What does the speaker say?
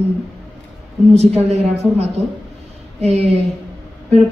Un musical de gran formato, pero.